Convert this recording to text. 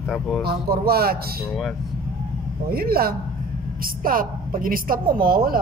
Tapos, Anchor watch. Anchor watch. O, yun lang. Stop. Pag in-stop mo, mawawala.